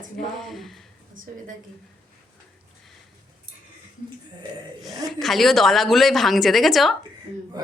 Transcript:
অসুবিধা কি? খালি ও দলাগুলোই ভাঙছে, দেখেছো?